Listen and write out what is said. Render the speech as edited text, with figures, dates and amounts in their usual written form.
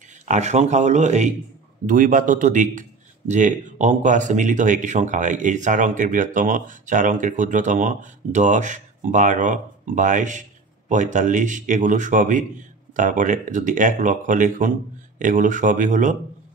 আর সংখ্যা হলো এই দুই বা ততোধিক যে অঙ্ক আছে মিলিত হয়ে একটি সংখ্যা হয়। এই 4 অঙ্কের বৃহত্তম, 4 অঙ্কের ক্ষুদ্রতম, 10, 12, 22, 45, এগুলো সবই। তারপরে যদি 1 লক্ষ লিখুন, এগুলো সবই হলো।